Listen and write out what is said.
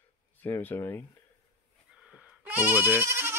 زي ما سامعين هو ده.